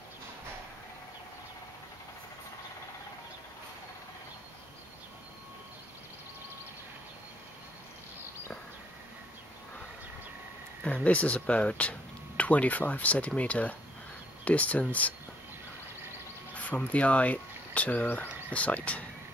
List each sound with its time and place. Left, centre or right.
11.1 s speech: left
16.5 s speech: left